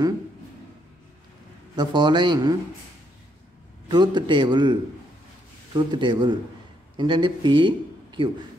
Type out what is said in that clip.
The following truth table. Truth table ఏంటంటే P Q.